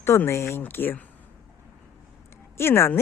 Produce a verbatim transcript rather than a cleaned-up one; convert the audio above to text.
Тоненькі. І на